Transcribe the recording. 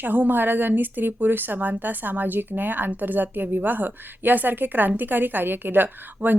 शाहू महाराजांनी स्त्री पुरुष समानता, सामाजिक न्याय, आंतरजातीय विवाह यासारखे क्रांतिकारी कार्य केलं.